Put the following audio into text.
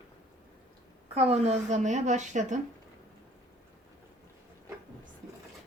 Kavanozlamaya başladım.